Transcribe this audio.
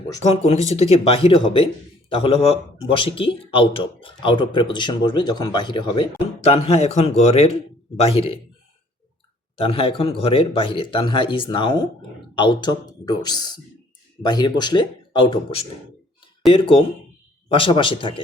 যখন কোনো কিছু থেকে বাহিরে হবে, তাহলে বসে কি? Out of. Out of preposition বসবে যখন বাহিরে হবে। তানহা এখন ঘরের বাহিরে। তানহা এখন ঘরের বাহিরে। Tanha is now out of doors. বাহিরে বসলে আউট অফ বসবে। এরকম পাশাপাশি থাকে।